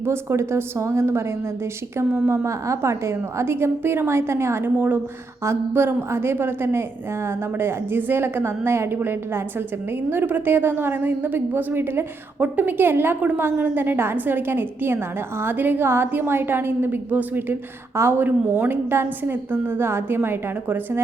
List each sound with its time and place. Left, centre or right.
0.0 s a woman's voice: right